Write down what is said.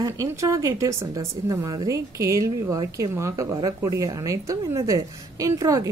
Interrogative sentence, இந்த மாதிரி கேள்வி வாக்கியமாக வரக்கூடிய அனைத்தும் என்னது? இன்ட்ராகேட்டிவ்.